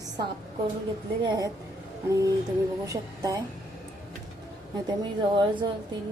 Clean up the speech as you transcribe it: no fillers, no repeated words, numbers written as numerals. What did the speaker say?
साफ करून घेतलेले आहेत आणि तुम्ही बघू शकताय, ते मी जवळजवळ 3.